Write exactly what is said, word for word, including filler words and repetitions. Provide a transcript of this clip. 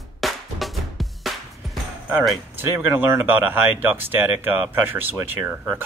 All right, today we're going to learn about a high duct static uh, pressure switch here, or